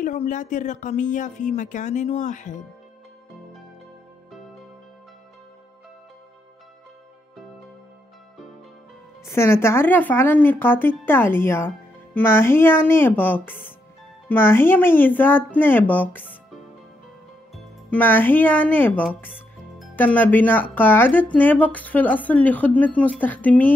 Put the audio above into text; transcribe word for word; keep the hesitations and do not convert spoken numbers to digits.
العملات الرقمية في مكان واحد. سنتعرف على النقاط التالية: ما هي نيبوكس؟ ما هي ميزات نيبوكس؟ ما هي نيبوكس؟ تم بناء قاعدة نيبوكس في الأصل لخدمة مستخدمي.